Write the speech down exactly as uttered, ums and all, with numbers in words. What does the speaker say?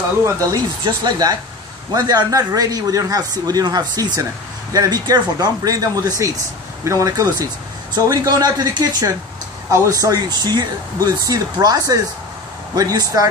Callaloo and the leaves just like that. When they are not ready, we don't have we don't have seeds in it. You gotta be careful. Don't bring them with the seeds. We don't want to kill the seeds. So when you go now to the kitchen, I will show you. See, will see the process when you start.